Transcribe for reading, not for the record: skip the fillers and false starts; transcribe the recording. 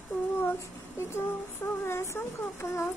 Вот, и